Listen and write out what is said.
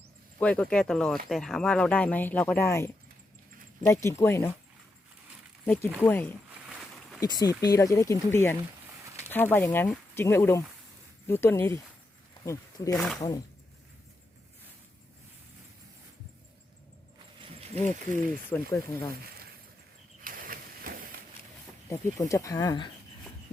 กล้วยก็แก้ตลอด แต่ถามว่าเราได้ไหมเราก็ได้ ได้กินกล้วยเนาะ ได้กินกล้วย อีก4 ปีเราจะได้กินทุเรียน คาดว่าอย่างนั้น จริงไหมอุดม ดูต้นนี้ดิ นี่ทุเรียนของเขานี่ นี่คือสวนกล้วยของเรา แต่พี่ฝนจะพา